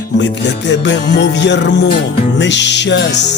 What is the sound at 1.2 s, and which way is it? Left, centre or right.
Music, left.